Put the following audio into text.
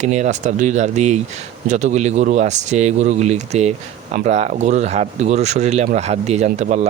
নিয়ে রাস্তার দুই ধার দিয়েই যতগুলি গরু আসছে, এই গরুগুলিতে আমরা গরুর শরীরে আমরা হাত দিয়ে জানতে পারলাম।